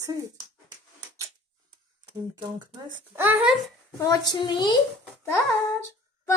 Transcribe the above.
Իմ կյանքն ես։ Ահա, ոչ մի տար։